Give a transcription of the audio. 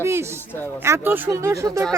20। এত সুন্দর সুন্দর।